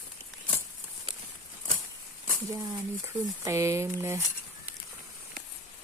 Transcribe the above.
หญ้านี่ขึ้นเต็มเลย